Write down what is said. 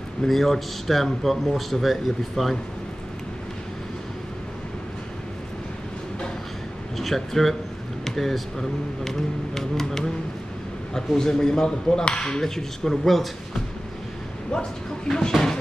I mean, the odd stem, but most of it you'll be fine. Just check through it. It is. That goes in where you melt the butter. You're literally just going to wilt. What did you cook your mushrooms?